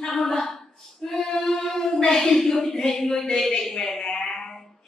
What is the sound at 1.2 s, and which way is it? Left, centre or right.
Female singing, left.